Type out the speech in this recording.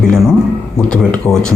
బిల్లును గుర్తుపెట్టుకోవచ్చు.